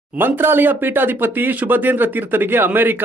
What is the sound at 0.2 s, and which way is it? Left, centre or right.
Speech, right.